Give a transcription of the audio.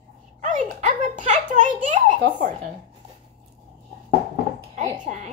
I will patch right this. Go for it then. I try.